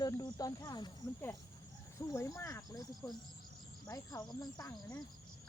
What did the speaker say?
ดินดูตอนเช้าเนี่ยมันจะ สวยมากเลยทุกคน ใบเขากำลังตั้งอะนะ